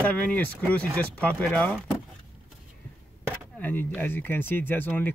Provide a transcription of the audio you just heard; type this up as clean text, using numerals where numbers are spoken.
Have any screws, you just pop it out, and as you can see, it has only